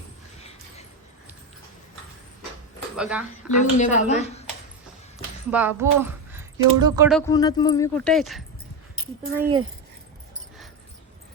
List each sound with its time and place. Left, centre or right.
2.9 s speech: centre
3.6 s speech: left
5.5 s speech: centre
7.1 s speech: centre
9.4 s speech: centre